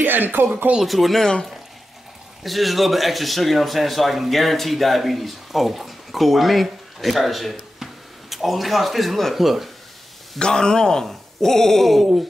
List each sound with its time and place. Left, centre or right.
0.0 s speech: right
0.7 s speech: centre
2.4 s speech: centre
10.4 s speech: centre